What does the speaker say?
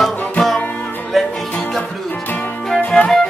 Let me hear the blues.